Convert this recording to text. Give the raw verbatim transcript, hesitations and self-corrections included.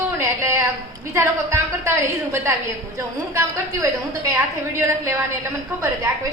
ને એટલે બીજા લોકો કામ કરતા હોય ને એ જ હું બતાવી શકું. જો હું કામ કરતી હોય તો હું તો કંઈ હાથે વિડીયો નથી લેવાની, એટલે મને ખબર હતી આ.